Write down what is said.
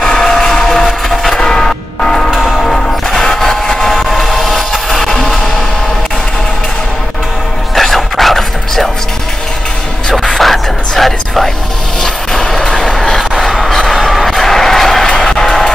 They're so proud of themselves. So fat and satisfied.